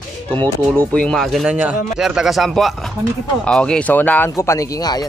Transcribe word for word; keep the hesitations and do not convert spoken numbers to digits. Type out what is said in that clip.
Tumutulo po yung makina niya. Sir, taga saan po? Paniki po. Okay, so unahan ko Paniki nga. Ayan.